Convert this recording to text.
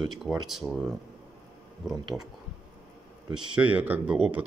Кварцевую грунтовку. То есть все, я как бы опыт.